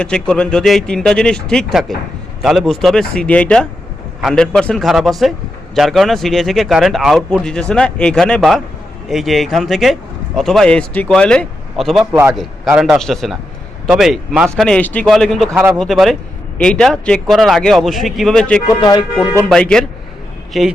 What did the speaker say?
Check করবেন। যদি এই তিনটা জিনিস ঠিক থাকে তাহলে বুঝতে হবে সিডিআইটা 100% খারাপ আছে, যার কারণে সিডিআই থেকে কারেন্ট আউটপুট দিতেছে না এখানে বা এই যে এইখান থেকে, অথবা এসটি কয়েলে অথবা প্লাগে কারেন্ট আসতেছে না। তবে মাঝখানে এসটি কয়েলে কিন্তু খারাপ হতে পারে। এইটা চেক করার আগে অবশ্যই কিভাবে চেক করতে হয় কোন কোন বাইকের, সেই।